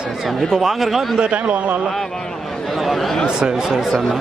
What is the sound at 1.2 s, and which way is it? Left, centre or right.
Speech, right.